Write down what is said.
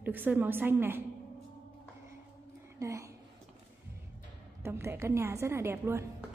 Được sơn màu xanh này. Đây. Tổng thể căn nhà rất là đẹp luôn.